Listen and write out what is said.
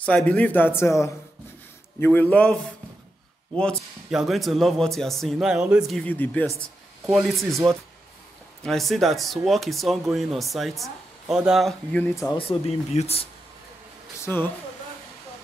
So I believe that you will love what you are going to love what you are seeing. You know, I always give you the best. Quality is what I see that work is ongoing on site. Other units are also being built. So.